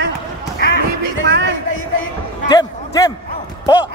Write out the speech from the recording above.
มีพลิกไหม จิ้มจิ้มโป๊ะ